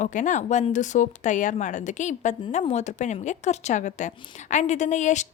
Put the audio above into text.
ಓಕೆನಾ? ಒಂದು ಸೋಪ್ ತಯಾರು ಮಾಡೋದಕ್ಕೆ 20ರಿಂದ 30 ರೂಪಾಯಿ ನಿಮಗೆ ಖರ್ಚಾಗುತ್ತೆ. ಆ್ಯಂಡ್ ಇದನ್ನು ಎಷ್ಟು